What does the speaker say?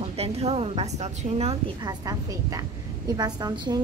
Con dentro un bastoncino di pasta fritta. I bastoncini.